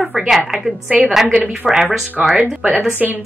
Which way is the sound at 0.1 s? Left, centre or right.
Centre.